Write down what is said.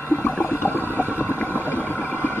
(no speech)